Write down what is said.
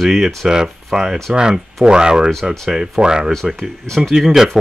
It's around 4 hours, I would say. 4 hours. Like, you can get 4